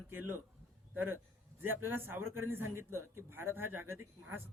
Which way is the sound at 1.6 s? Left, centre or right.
Right.